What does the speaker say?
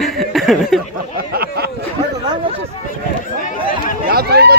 Ya,